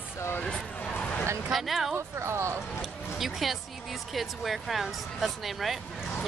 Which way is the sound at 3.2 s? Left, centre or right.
Centre.